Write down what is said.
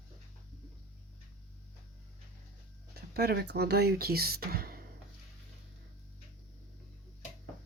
Тепер викладаю тісто.